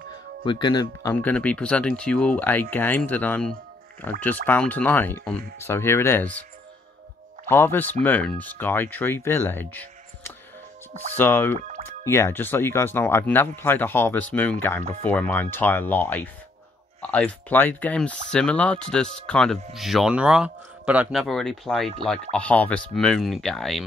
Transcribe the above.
I'm gonna be presenting to you all a game that I've just found tonight. So here it is. Harvest Moon Skytree Village. So yeah, just so you guys know, I've never played a Harvest Moon game before in my entire life. I've played games similar to this kind of genre, but I've never really played like a Harvest Moon game.